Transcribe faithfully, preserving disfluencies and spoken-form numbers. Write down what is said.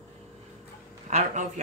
I don't know if